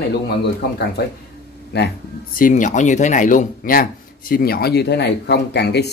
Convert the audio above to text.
Này luôn mọi người, không cần phải nè, sim nhỏ như thế này luôn nha, sim nhỏ như thế này không cần cái.